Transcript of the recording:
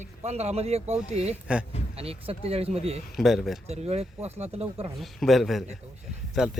एक 15 मध्ये एक पावती आहे आणि एक 47 मध्ये आहे. बरं बरं जर वेळेत पोचला तर लवकर आणू. बरं बरं नाही तर उशीर. चालतंय.